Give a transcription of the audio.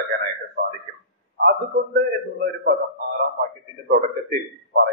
മനസ്സിലാക്കാനായിട്ട് സാധിക്കും. അതുകൊണ്ട് എന്നുള്ള ഒരു പദം ആറാം വാക്യത്തിന്റെ തുടക്കത്തിൽ.